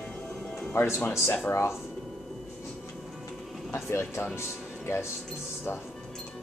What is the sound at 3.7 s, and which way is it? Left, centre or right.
Speech, left.